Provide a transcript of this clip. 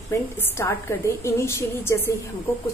Start कर दें initially जैसे ही हमको कुछ।